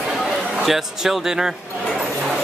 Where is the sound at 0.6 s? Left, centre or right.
Centre.